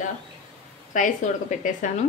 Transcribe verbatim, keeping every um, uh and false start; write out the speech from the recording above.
Rice ఉడకపెట్టేశాను.